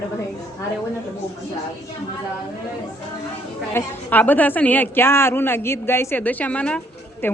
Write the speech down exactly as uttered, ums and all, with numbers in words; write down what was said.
હારે હોય ને એટલે બહુ મજા આવે, મજા આવે. આ બધા છે ને એ ક્યાં રૂના ગીત ગાય છે દશામાના. તે.